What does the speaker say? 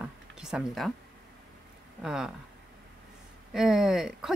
기사입니다.